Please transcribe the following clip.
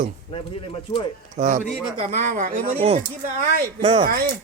นายประทีปเลยมาช่วย ครับ วันนี้มันก็มาว่าเออมื้อนี้เป็นคลิปแล้วไอ้เป็นไง